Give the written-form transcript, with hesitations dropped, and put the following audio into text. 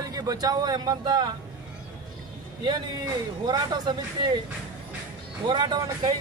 ಬಚಾವೋ ಎಂಬಂತ ಏನು ಈ ಹೋರಾಟ ಸಮಿತಿ ಹೋರಾಟವನ್ನು ಕೈ.